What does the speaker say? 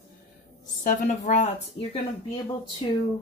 Seven of Rods. You're going to be able to